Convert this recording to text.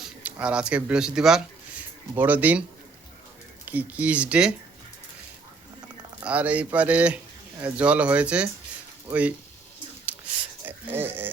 আর আজকে বৃহস্পতিবার, বড় দিন, কি কিস ডে। আর এই পারে জল হয়েছে ওই।